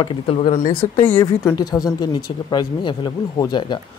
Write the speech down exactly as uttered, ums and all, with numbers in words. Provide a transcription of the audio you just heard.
के डिटेल वगैरह ले सकते हैं। ये भी ट्वेंटी थाउजेंड के नीचे के प्राइस में अवेलेबल हो जाएगा।